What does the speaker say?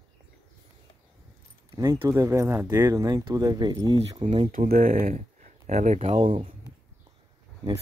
Nem tudo é verdadeiro, nem tudo é verídico, nem tudo é legal.